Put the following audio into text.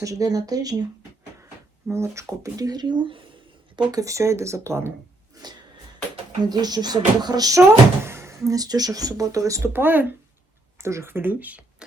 Середина тижня. Молочко підігріло. Поки все йде за планом. Надіюсь, що все буде хорошо. Настюша в суботу виступає. Дуже хвилююсь.